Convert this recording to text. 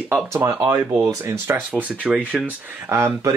Up to my eyeballs in stressful situations, but